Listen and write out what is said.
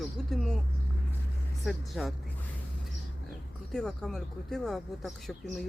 Будемо саджати. Крутила камеру, крутила, або так, щоб і мої.